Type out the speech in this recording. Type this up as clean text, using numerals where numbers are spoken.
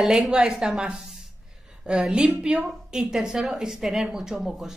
Lengua está más limpio. Y tercero es tener mucho mocos.